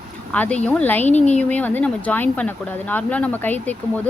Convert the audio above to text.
அதையும் லைனிங்கையுமே வந்து நம்ம ஜாயின் பண்ணக்கூடாது. நார்மலாக நம்ம கை தைக்கும் போது.